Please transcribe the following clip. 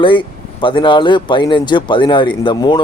14, 15, 16 இந்த 3.